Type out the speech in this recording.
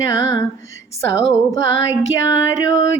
സൗഭാഗ്യാരോഗ്യ.